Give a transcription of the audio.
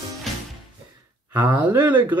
Hallöle,